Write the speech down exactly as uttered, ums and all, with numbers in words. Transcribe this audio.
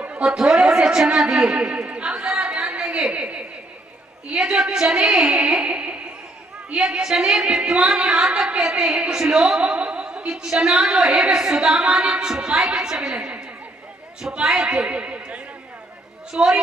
और थोड़े से चना दिए। अब जरा ध्यान देंगे, ये जो चने हैं, ये चने विद्वान यहाँ तक कहते हैं कुछ लोग कि चना जो है वे सुदामा ने छुपाए के चने छुपाए थे, चोरी।